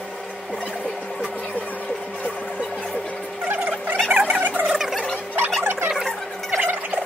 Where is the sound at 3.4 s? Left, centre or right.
Right.